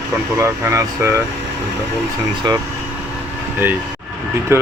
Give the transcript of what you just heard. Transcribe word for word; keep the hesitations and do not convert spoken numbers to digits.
Controller fan আছে, double sensor. এই ভিতরে।